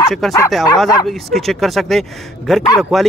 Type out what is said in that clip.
Check कर सकते हैं, आवाज़ आप इसकी चेक कर सकते हैं। घर की रखवाली।